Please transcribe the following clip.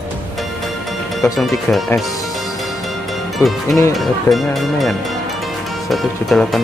03S. Ini harganya lumayan, 1.800.000.